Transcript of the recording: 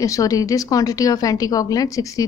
Sorry, this quantity of anticoagulant 60.